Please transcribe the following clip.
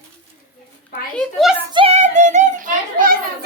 কি করছে দিদি? কি করছে?